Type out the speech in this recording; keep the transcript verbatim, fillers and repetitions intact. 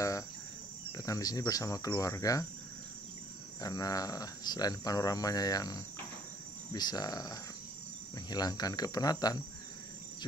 Datang di sini bersama keluarga karena selain panoramanya yang bisa menghilangkan kepenatan,